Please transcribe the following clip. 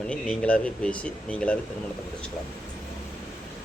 பண்ணி நீங்களாகவே பேசி நீங்களாகவே திருமணத்தை முடிச்சுக்கலாம்.